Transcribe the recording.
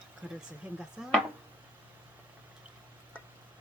그릇을 헹궈서.